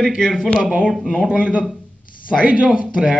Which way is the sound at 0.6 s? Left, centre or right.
Right.